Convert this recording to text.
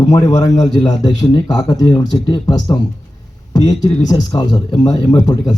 ఉమ్మడి వరంగల్ జిల్లా అధ్యక్షుడిని, కాకతీయ యూనివర్సిటీ, ప్రస్తుతం PhD research scholar, MA political.